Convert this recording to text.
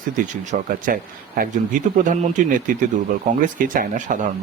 স্থিতিশীল সরকার চায়। একজন ভীতু প্রধানমন্ত্রীর নেতৃত্বে দুর্বল কংগ্রেসকে চায় না সাধারণ।